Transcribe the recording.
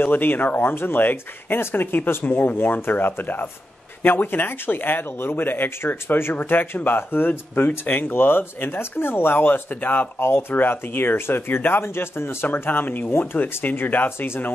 In our arms and legs, and it's going to keep us more warm throughout the dive. Now we can actually add a little bit of extra exposure protection by hoods, boots, and gloves, and that's going to allow us to dive all throughout the year. So if you're diving just in the summertime and you want to extend your dive season on